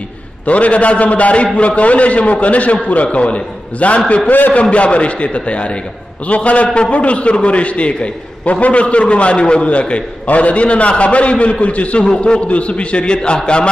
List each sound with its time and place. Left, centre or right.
0.5 s a man's voice: left
4.3 s a man's voice: left
4.6 s a man's voice: left